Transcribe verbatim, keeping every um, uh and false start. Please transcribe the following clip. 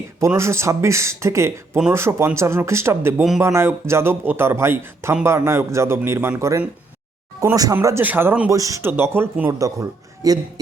পনেরোশো ছাব্বিশ থেকে পনেরোশো পঞ্চান্ন খ্রিস্টাব্দে বোম্বা নায়ক যাদব ও তার ভাই থাম্বা নায়ক যাদব নির্মাণ করেন। কোনো সাম্রাজ্যের সাধারণ বৈশিষ্ট্য দখল, পুনর্দখল। এ।